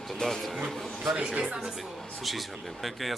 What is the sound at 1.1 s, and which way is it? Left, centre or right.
Speech, right.